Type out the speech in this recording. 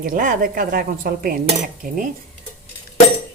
ಅದಕ್ಕೆ ಅದ್ರಾಗ ಒಂದು ಸ್ವಲ್ಪ ಎಣ್ಣೆ ಹಾಕೀನಿ.